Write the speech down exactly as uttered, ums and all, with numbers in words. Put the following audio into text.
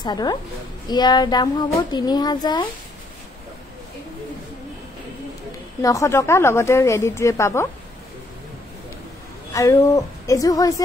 চাদৰ। ইয়াৰ দাম হ'ব তিনি হাজাৰ নশ টকা, লগতে ৰেডি টুৱে পাব। আৰু এযোৰ হৈছে।